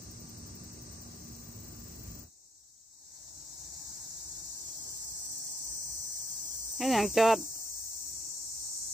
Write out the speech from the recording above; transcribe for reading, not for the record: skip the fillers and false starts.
เฮ็ดหยังจอด